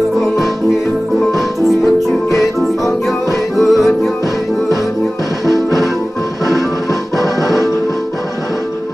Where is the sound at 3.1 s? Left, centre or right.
Centre.